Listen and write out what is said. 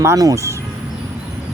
মানুষ।